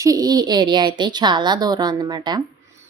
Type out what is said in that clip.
ఈ ఏరియా అయితే చాలా దూరం అన్నమాట.